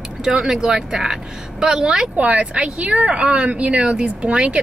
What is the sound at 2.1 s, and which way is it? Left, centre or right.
A woman's voice, right.